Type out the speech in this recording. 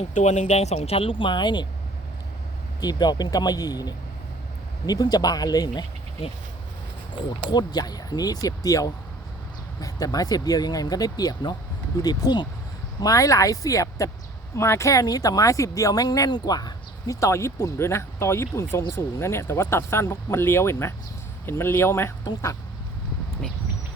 ตัวหนึ่งแดงสองชั้นลูกไม้นี่ จีบดอกเป็นกำมะหยี่นี่ นี่เพิ่งจะบานเลยเห็นไหมนี่ โคตรโคตรใหญ่อ่ะอันนี้เสียบเดียว แต่ไม้เสียบเดียวยังไงมันก็ได้เปรียบเนาะดูดิพุ่ม ไม้หลายเสียบแต่มาแค่นี้แต่ไม้เสียบเดียวแม่งแน่นกว่า นี่ต่อญี่ปุ่นด้วยนะต่อญี่ปุ่นทรงสูงนะเนี่ยแต่ว่าตัดสั้นเพราะมันเลี้ยวเห็นไหมเห็นมันเลี้ยวไหมต้องตัด นี่